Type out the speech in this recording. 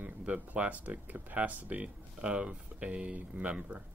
The plastic capacity of a member.